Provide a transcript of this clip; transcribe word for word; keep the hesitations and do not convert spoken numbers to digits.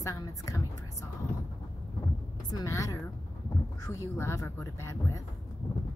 Some, it's coming for us all. It doesn't matter who you love or go to bed with.